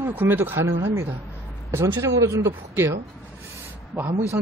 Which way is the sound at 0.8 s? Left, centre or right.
Right.